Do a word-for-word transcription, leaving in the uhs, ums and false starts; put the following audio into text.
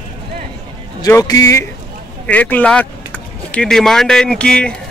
जो कि एक लाख की डिमांड है इनकी।